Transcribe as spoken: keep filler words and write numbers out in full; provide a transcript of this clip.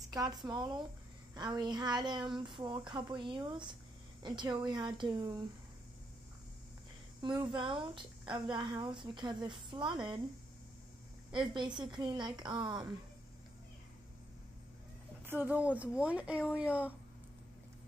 Scott's model, and we had him for a couple years until we had to move out of the house because it flooded. It's basically like, um, so there was one area.